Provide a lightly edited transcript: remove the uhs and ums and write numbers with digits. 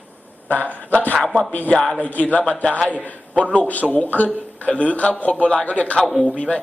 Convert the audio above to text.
นะแล้วถามว่ามียาอะไรกินแล้วมันจะให้มดลูกสูงขึ้น หรือเขาคนโบราณเขาเรียกข้าวอูมีไหม?